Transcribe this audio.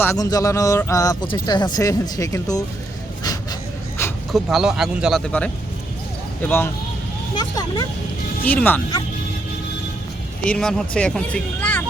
আগুন জ্বালানোর প্রচেষ্টায় আছে, সে কিন্তু খুব ভালো আগুন জ্বালাতে পারে। এবং ইরমান হচ্ছে এখন।